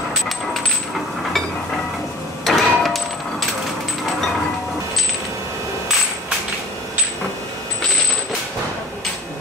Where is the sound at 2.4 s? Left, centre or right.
Centre.